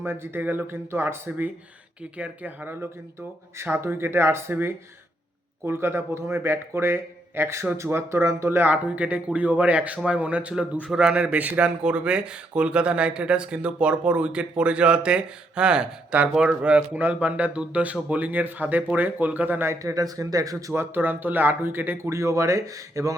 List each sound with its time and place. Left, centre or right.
0.0 s speech: right
2.1 s speech: centre
19.8 s speech: right
20.9 s speech: right
22.1 s speech: right